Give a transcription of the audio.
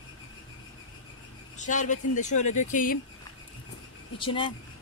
Şerbetini de şöyle dökeyim içine.